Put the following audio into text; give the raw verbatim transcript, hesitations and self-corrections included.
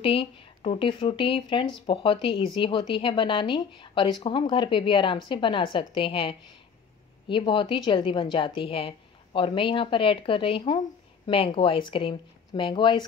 Tutti frutti friends बहुत ही easy होती है बनानी और इसको हम घर पे भी आराम से बना सकते हैं। ये बहुत ही जल्दी बन जाती है। और मैं यहाँ पर ऐड कर रही हूँ mango ice cream. Mango ice.